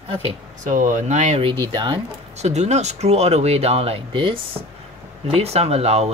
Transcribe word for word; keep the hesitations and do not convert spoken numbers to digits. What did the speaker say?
Okay, so nine already done. So do not screw all the way down like this. Leave some allowance.